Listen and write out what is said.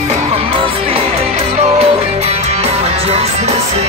I must be invisible. I just